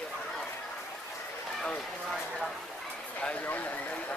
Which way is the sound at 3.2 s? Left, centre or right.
Centre.